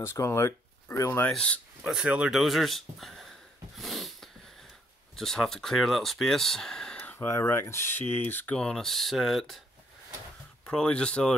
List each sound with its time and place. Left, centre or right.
0.0 s speech: left
1.3 s speech: centre
1.8 s speech: centre
2.3 s speech: centre
3.7 s a sound: centre
5.1 s speech: centre
7.2 s speech: left
8.5 s speech: centre
10.6 s speech: centre